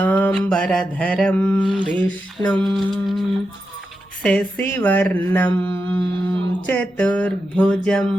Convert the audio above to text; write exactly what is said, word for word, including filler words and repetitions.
శుక్లాంబరధరం విష్ణుం శశివర్ణం చతుర్భుజం.